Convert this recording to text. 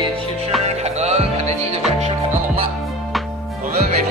去吃肯德基就变吃肯德龙了。我们每天。